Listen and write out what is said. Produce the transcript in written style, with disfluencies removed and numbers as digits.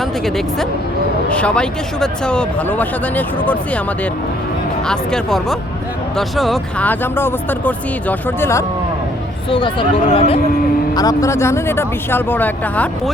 থেকে দেখছেন সবাইকে শুভেচ্ছা ও ভালোবাসা জানিয়ে শুরু করছি আমাদের আজকের পর্ব। দর্শক, আজ আমরা অবস্থান করছি যশোর জেলার চৌগাছার গরুর হাটে। আর আপনারা জানেন এটা বিশাল বড় একটা হাট। ওই